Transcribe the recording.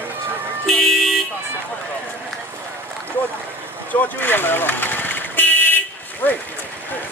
交警也来了。喂。